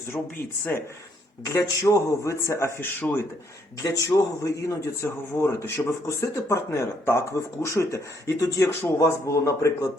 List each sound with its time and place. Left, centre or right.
1.5 s speech: left
3.0 s speech: centre
3.8 s speech: left
5.4 s speech: left